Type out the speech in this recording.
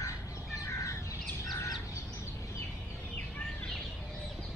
(no speech)